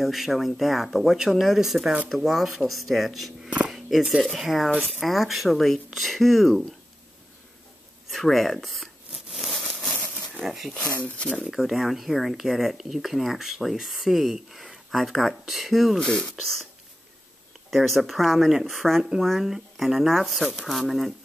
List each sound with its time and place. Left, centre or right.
0.0 s speech: centre
3.4 s a sound: right
3.7 s a sound: centre
4.2 s speech: centre
8.1 s a sound: centre
10.4 s speech: centre
10.7 s speech: left
11.5 s speech: centre
16.0 s speech: centre
17.6 s speech: centre